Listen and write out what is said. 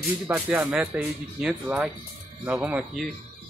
Vídeo bater a meta aí de 500 likes, nós vamos aqui.